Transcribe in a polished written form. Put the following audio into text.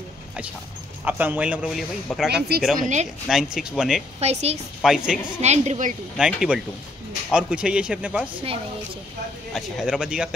अच्छा, आपका mobile number बोलिए भाई। बकरा का गर्म है। 9618 56 56 9222। 9222। और कुछ है ये अपने पास? नहीं, ये। अच्छा, हैदराबादी का।